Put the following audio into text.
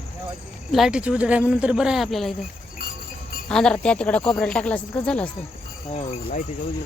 लाईटीची उजड आहे म्हणून तर बरं आहे आपल्याला इथं. अंधारात त्या तिकडं कोपऱ्याला टाकलं असतं, कसं झालं असतं? हो, लाईटीच्या उजेडात.